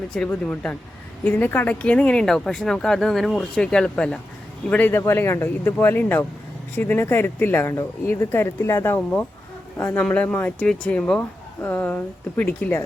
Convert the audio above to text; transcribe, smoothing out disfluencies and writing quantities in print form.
ഇച്ചിരി ബുദ്ധിമുട്ടാണ്. ഇതിന്റെ കടക്കേന്ന് ഇങ്ങനെ ഉണ്ടാവും, പക്ഷെ നമുക്ക് അത് അങ്ങനെ മുറിച്ച് വയ്ക്കാൻ എളുപ്പമല്ല. ഇവിടെ ഇതേപോലെ കണ്ടോ, ഇതുപോലെ ഉണ്ടാവും, പക്ഷെ ഇതിന് കരുത്തില്ല കണ്ടോ. ഇത് കരുത്തില്ലാതാവുമ്പോൾ നമ്മൾ മാറ്റി വെച്ച് കഴിയുമ്പോൾ ഇത് പിടിക്കില്ല.